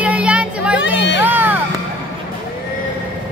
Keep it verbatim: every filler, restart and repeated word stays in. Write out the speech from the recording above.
Yan, si Marlene. Oh!